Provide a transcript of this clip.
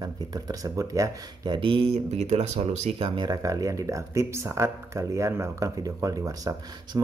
Fitur tersebut ya. Jadi begitulah solusi kamera kalian tidak aktif saat kalian melakukan video call di WhatsApp.